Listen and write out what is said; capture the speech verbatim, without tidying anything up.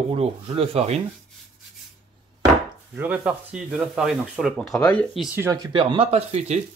Rouleau, je le farine. Je répartis de la farine donc, sur le plan de travail. Ici, je récupère ma pâte feuilletée.